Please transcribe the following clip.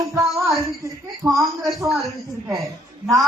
திமுகவும் அறிவிச்சிருக்கு, காங்கிரஸும் அறிவிச்சிருக்கு.